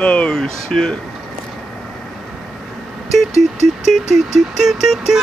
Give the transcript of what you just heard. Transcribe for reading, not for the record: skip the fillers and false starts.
Oh shit.